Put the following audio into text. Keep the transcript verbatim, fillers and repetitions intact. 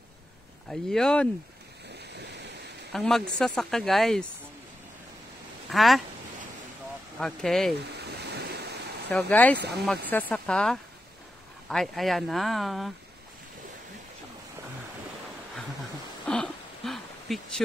Ayun. Ang magsasaka, guys. Ha? Okay. So guys, ang magsasaka ay ayan na. Picture.